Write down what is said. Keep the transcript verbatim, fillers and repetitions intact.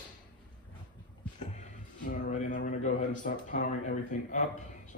Alrighty, and then we're gonna go ahead and start powering everything up. So